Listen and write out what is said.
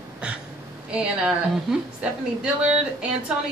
And Stephanie Dillard, Antonio.